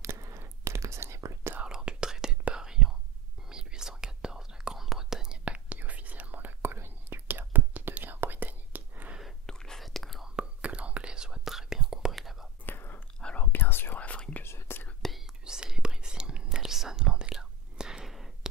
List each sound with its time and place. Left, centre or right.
0.0 s whispering: right
1.5 s whispering: centre
9.5 s whispering: centre
10.3 s whispering: centre
12.6 s whispering: left
13.2 s whispering: centre
13.5 s whispering: left
14.4 s whispering: left
15.0 s whispering: centre
15.4 s whispering: centre